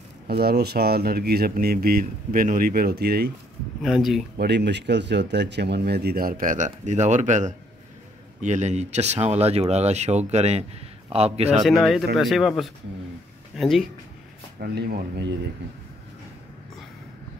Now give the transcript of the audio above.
हज़ारों साल नरगिस अपनी बेनूरी पे रोती रही। हाँ जी। बड़ी मुश्किल से होता है चमन में दीदार पैदा, दीदावर पैदा। ये लें जी, चस्सा वाला जोड़ा का शौक करें आपके साथ। पैसे ना आए तो पैसे वापस। हाँ जी। फ्रेंडली माहौल में ये देखें।